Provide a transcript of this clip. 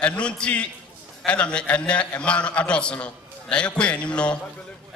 Ɛno nti ɛna me ɛnnɛ mmaa no adɔɔso no, na yɛkɔ yɛn anim no.